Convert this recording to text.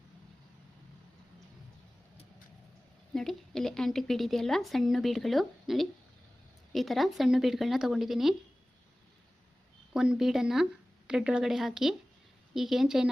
ನೋಡಿ, ಇಲ್ಲಿ antique bead ಇದೆಯಲ್ವ, ಸಣ್ಣ ಬೀಡ್ಗಳು ನೋಡಿ, ಈ ಥರ ಸಣ್ಣ ಬೀಡ್ಗಳನ್ನ ತೊಗೊಂಡಿದ್ದೀನಿ. ಒಂದು ಬೀಡನ್ನು ಥ್ರೆಡ್ ಒಳಗಡೆ ಹಾಕಿ ಈಗ ಏನು ಚೈನ್.